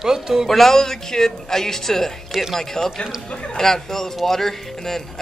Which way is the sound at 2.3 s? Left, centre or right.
Centre.